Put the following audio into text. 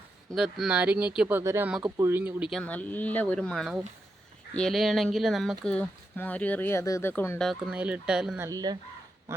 നാരങ്ങയ്ക്ക് പകരം നമുക്ക് പുഴിഞ്ഞ് കുടിക്കാം. നല്ല ഒരു മണവും ഇലയാണെങ്കിൽ നമുക്ക് മോര് കറി അത് ഇതൊക്കെ ഉണ്ടാക്കുന്നതിലിട്ടാലും നല്ല.